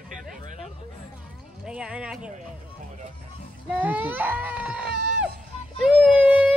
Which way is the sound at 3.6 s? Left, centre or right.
Centre.